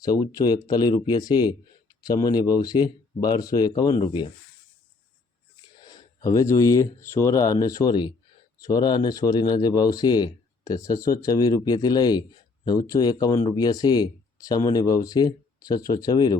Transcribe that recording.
1441 રૂપિયા છે. સામાન્ય ભાવ છે 1251 રૂપિયા. હવે જોઈએ સોરા અને સોરી. સોરા અને સોરીના જે ભાવ છે તે 626 રૂપિયાથી લઈ 951 રૂપિયા છે. સામાન્ય ભાવ છે 626.